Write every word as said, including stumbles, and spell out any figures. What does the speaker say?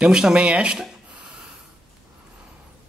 Temos também esta.